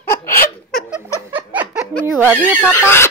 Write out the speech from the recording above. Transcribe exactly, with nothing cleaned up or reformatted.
You love your papa?